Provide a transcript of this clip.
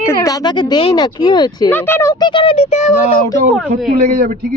দাদাকে দেই না, কি হয়েছে? না কেন ওকে কেন দিতে হবে? না, ওটা ওর শত্রু লেগে যাবে, ঠিকই।